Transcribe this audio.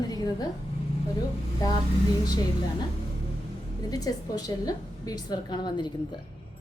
വന്നിരിക്കുന്നത് ഒരു dark green ഷെയ്ഡിലാണ്. ഇതിന്റെ ചെസ്റ്റ് പോർഷനിൽ ബീഡ്സ് വർക്കാണ് വന്നിരിക്കുന്നത്.